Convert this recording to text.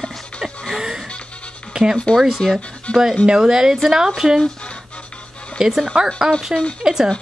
Can't force you, but know that it's an option. It's an art option. It's a